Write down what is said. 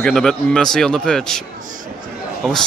Getting a bit messy on the pitch. I was